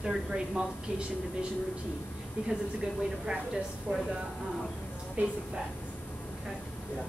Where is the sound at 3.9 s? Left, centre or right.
Right.